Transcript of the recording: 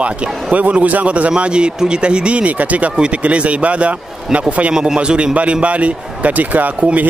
Wake. Kwa hivyo ndugu zangu watazamaji, tujitahidini katika kuitekeleza ibada na kufanya mambo mazuri mbalimbali katika kumi.